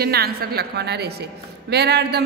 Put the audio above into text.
Answer લખવાના રહેશે. Where are the